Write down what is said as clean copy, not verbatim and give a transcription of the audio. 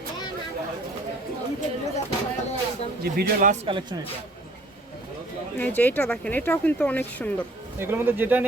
যে video last collection এটা। এই যে এটা দেখেন, এটাও কিন্তু অনেক সুন্দর। এগুলোর মধ্যে যেটা।